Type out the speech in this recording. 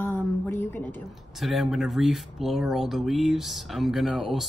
What are you gonna do? Today I'm gonna leaf blower all the leaves. I'm gonna also